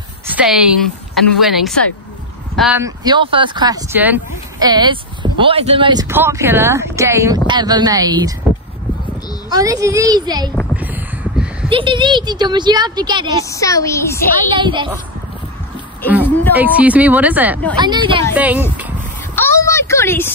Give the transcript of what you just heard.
Staying and winning. So, your first question is, what is the most popular game ever made? Oh, this is easy. This is easy, Thomas. You have to get it. It's so easy. I know this. Excuse me, what is it? I know this. Think. Oh my god, it's